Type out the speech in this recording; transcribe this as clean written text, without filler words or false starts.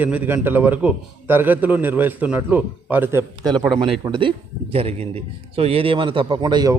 8 గంటల వరకు తరగతులు నిర్వహిస్తున్నట్లు వారు తెలపడం అనేటువంటిది జరిగింది. సో ఏది ఏమైనా తప్పకుండా ఈ.